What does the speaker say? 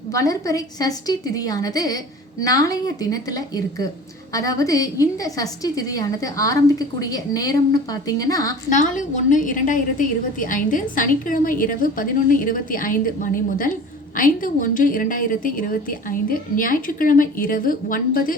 வளர்பிறை சஷ்டி திதியானது நாளைய தினத்துல இருக்கு. அதாவது இந்த சஷ்டி திதியானது ஆரம்பிக்கக்கூடிய நேரம்னு பார்த்தீங்கன்னா 4/1/2025 சனிக்கிழமை இரவு 11:25 மணி முதல் 5/1/2025 ஞாயிற்றுக்கிழமை இரவு 9.